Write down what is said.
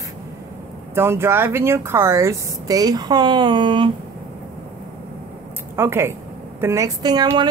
Don't drive in your cars. Stay home. Okay, the next thing I want